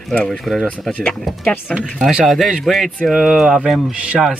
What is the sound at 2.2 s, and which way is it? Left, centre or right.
Speech, centre.